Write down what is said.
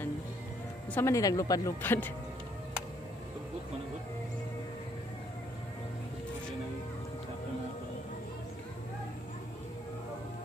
Unsa man ni naglupad-lupad? Tugbot man.